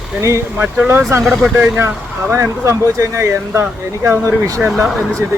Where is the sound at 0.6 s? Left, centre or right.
Right.